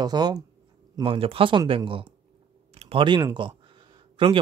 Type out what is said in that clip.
막 이제 파손된 거 버리는 거 그런 게.